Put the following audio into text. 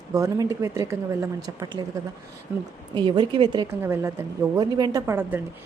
గవర్నమెంట్కి వ్యతిరేకంగా వెళ్ళమని చెప్పట్లేదు కదా. ఎవరికి వ్యతిరేకంగా వెళ్ళొద్దండి, ఎవరిని వెంట పడొద్దండి.